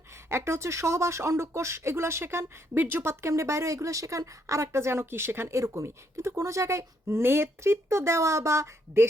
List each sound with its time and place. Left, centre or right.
0.3 s speech: right